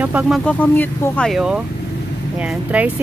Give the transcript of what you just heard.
Pag magko-commute po kayo, ayan, tricycle.